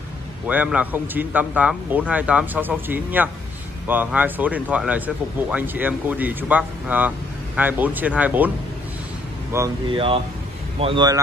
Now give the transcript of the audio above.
Của em là 0988 428 669 nha. Và hai số điện thoại này sẽ phục vụ anh chị em, cô dì chú bác 24/24. Vâng thì mọi người.